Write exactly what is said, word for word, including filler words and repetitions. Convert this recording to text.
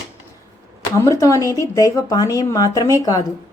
అమృతం అనేది దైవ పానీయం మాత్రమే కాదు.